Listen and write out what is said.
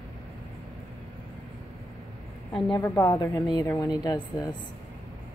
I never bother him either when he does this.